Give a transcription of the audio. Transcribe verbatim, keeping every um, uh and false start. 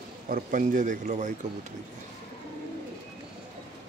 और पंजे देख लो भाई कबूतरी के।